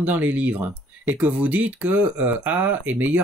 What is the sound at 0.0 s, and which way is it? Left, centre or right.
Speech, right.